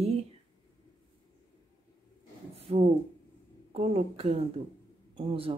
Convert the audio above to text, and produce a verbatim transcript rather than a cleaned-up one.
Vou colocando uns